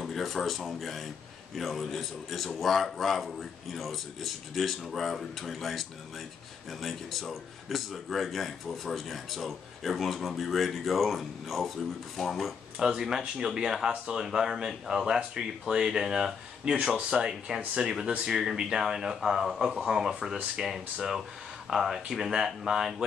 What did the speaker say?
Be their first home game. You know, it's a rivalry. You know, it's a traditional rivalry between Langston and Lincoln. So this is a great game for a first game. So everyone's going to be ready to go, and hopefully we perform well. As you mentioned, you'll be in a hostile environment. Last year you played in a neutral site in Kansas City, but this year you're going to be down in Oklahoma for this game. So keeping that in mind, what